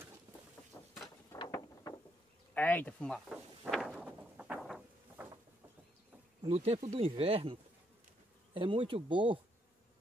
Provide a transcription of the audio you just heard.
Eita, fumaça! No tempo do inverno é muito bom.